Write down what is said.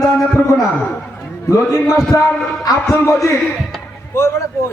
Netrokona. Lodging master Abdul Majid.